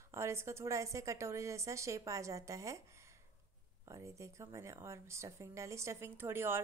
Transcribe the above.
और इसको थोड़ा ऐसे कटोरे जैसा शेप आ जाता है। और ये देखो मैंने और स्टफिंग डाली, स्टफिंग थोड़ी और।